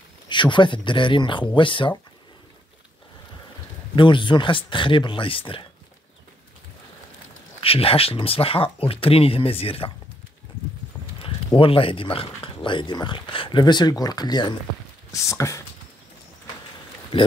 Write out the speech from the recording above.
Cufat ddrari-nnex n wass-a, la rezzun xas ttexrib, Allah yester. Ci lḥact n lmeṣlaḥa ur trin i tmazirt-a. Wallah yehdi ma xleq, Allah yehdi ma xleq. Labas ar iggur qelliɛen ssqef.